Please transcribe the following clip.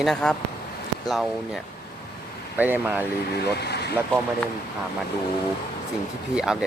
นะครับ เราเนี่ย ไม่ได้มารีวิวรถ แล้วก็ไม่ได้พามาดูสิ่งที่พี่อัปเดต